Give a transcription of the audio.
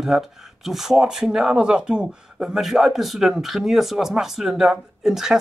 Hat. Sofort fing der an und sagt, du, Mensch, wie alt bist du denn? Trainierst du, was machst du denn da? Interesse.